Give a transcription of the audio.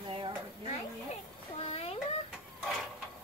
They are doing it. I can climb.